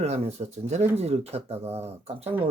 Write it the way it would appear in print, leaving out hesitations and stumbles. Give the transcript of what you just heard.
하면서 전자레인지를 켰다가 깜짝 놀.